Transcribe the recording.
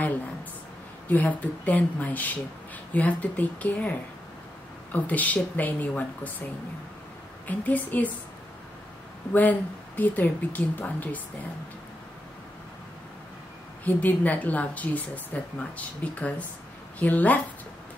Lambs. You have to tend my sheep. You have to take care of the sheep na iniwan ko sa inyo. And this is when Peter began to understand. He did not love Jesus that much because he left.